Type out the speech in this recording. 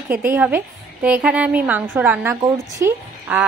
খেতেই হবে। তো এখানে আমি মাংস রান্না করছি। আর